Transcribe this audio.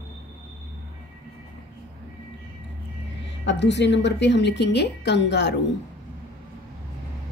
अब दूसरे नंबर पे हम लिखेंगे कंगारू।